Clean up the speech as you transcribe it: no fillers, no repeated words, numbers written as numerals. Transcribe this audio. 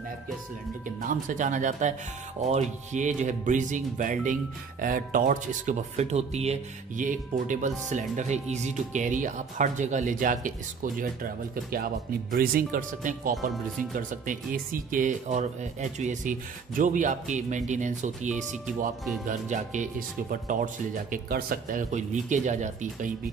Map gas cylinder के नाम से जाना जाता है। और ये जो है bridging, welding, torch इसके ऊपर फिट होती है। ये एक पोर्टेबल सिलेंडर है, easy to carry. आप हर जगह ले जाके इसको जो है ट्रैवल करके आप अपनी ब्रीजिंग कर सकते हैं, कॉपर ब्रीजिंग कर सकते हैं। एसी के और HVAC जो भी आपकी मेंटेनेंस होती है एसी की, वो आपके घर जाके इसके ऊपर टॉर्च ले जाके कर सकता है। अगर कोई लीकेज आ जाती है कहीं भी।